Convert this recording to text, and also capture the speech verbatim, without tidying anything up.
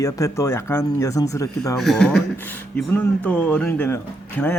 옆에 또 약간 여성스럽기도 하고 이분은 또 어른이 되면 Can I